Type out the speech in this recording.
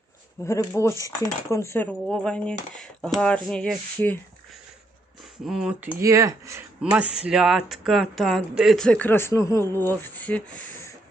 Грибочки консервовані, гарні які. От, є маслятка, так, де це красноголовці.